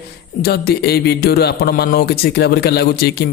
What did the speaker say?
ଯଦି ଏଇ ଭିଡ଼ିଓରୁ ଆପଣମାନଙ୍କୁ କିଛି ଶିଖିଲା ପରିକା ଲାଗୁଛି କିମ୍ବା।